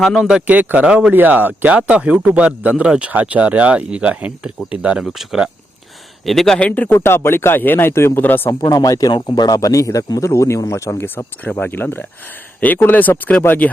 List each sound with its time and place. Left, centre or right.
0.0 s speech: centre
0.4 s speech: right; by 6.7 s centre
6.7 s speech: left
8.6 s speech: left
9.3 s speech: left